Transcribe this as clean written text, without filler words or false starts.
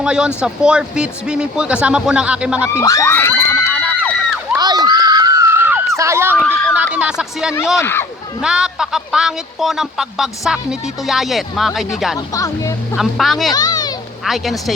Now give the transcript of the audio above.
Ngayon sa 4 feet swimming pool kasama po ng aking mga pinsan at mga kamag-anak. Ay! Sayang, hindi po natin nasaksiyan yon. Napakapangit po ng pagbagsak ni Tito Yayet, mga kaibigan. Pangit. Ang pangit. I can say.